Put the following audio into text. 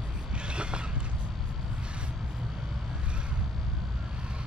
(no speech)